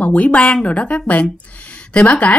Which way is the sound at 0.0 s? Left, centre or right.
Left.